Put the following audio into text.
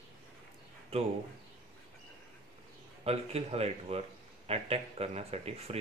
तो alkyl हलाइडवर attack करण्यासाठी free.